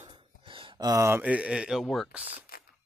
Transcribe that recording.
It works.